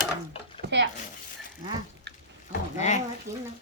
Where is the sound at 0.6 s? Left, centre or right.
Right.